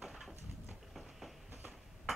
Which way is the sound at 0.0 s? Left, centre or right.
Centre.